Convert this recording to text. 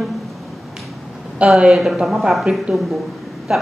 Ya terutama pabrik tumbuh.